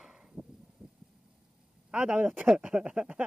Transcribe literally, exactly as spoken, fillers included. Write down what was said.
あ、ダメだった。